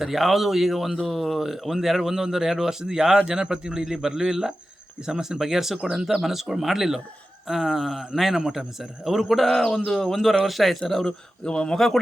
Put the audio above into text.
Sir, ಯಾವುದು ಈಗ ಒಂದು ಒಂದು ಎರಡು ಒಂದು ಒಂದೂವರೆ 2 ವರ್ಷದಿಂದ ಯಾವ ಜನಪ್ರತಿನಿಧಿಗಳು ಇಲ್ಲಿ ಬರಲೂ ಇಲ್ಲ. ಈ ಸಮಸ್ಯೆ ಬಗೆಹರಿಸಿಕೊಡಂತ ಮನಸ್ಸು ಕೂಡ ಮಾಡಲಿಲ್ಲ ಅವರು. ನಯನ ಮೋಟಮ್ಮ ಸರ್ ಅವರು ಕೂಡ 1.5 ವರ್ಷ ಆಯ್ತು ಸರ್, ಅವರು ಮುಖ ಕೂಡ.